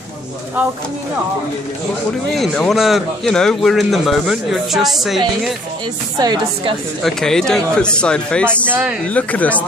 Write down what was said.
Oh, can you not? What do you mean? I want to, you know, we're in the moment. You're just saving it. It's so disgusting. Okay, don't put side face. Look at us.